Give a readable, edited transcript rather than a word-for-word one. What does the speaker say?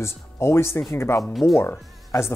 Always thinking about more as the